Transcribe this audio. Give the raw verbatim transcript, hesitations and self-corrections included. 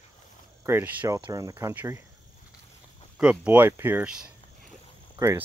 Greatest shelter in the country. Good boy, Pierce. Greatest.